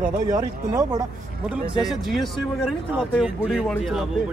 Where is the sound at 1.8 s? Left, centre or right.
Centre.